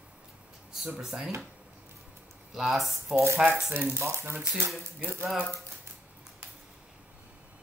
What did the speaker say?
Super Shiny. Last 4 packs in box number 2. Good luck.